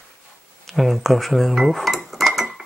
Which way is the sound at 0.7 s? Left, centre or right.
Centre.